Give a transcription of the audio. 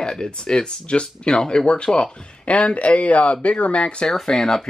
It's just, you know, it works well. And a bigger Maxxair fan up